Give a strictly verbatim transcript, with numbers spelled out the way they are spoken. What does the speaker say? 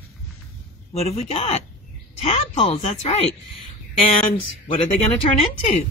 What have we got? Tadpoles, that's right. And what are they gonna turn into?